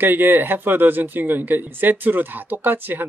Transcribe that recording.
그러니까 이게 half a dozen finger, 그러니까 세트로 다 똑같이 한.